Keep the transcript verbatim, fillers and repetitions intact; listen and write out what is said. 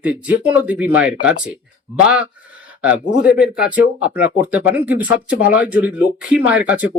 যে কোনো দেবী মায়ের কাছে বা গুরুদেবের কাছেও আপনারা করতে পারেন, কিন্তু সবচেয়ে ভালো হয় যদি লক্ষ্মী মায়ের কাছে।